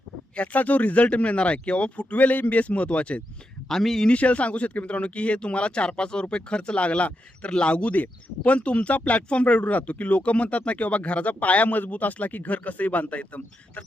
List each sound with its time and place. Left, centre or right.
0.3 s speech: left
3.7 s speech: centre
4.1 s speech: left
7.9 s speech: left